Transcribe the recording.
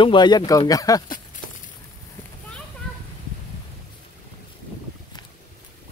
Xuống bơi với anh Cường kìa.